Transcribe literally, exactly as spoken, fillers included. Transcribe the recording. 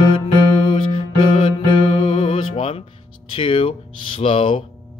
News, good news. One, two, slow.